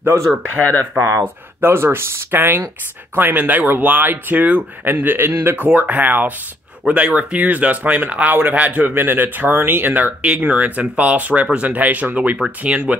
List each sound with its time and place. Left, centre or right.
0.1 s speech: right
0.6 s speech: left
1.2 s speech: right
3.2 s speech: right
5.0 s speech: right
5.6 s speech: right
6.8 s speech: right
8.9 s speech: right
10.4 s speech: right